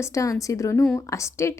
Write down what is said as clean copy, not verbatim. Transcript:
ಕಷ್ಟ ಅನಿಸಿದ್ರೂ ಅಷ್ಟೇ.